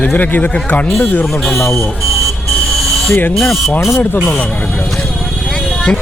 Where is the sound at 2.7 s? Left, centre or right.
Centre.